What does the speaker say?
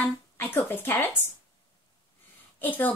I cook with carrots. It will